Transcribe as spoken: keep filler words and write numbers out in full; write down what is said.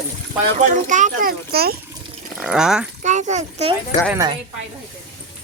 आपण काय करतोय? हा. काय करतोय? काय नाही.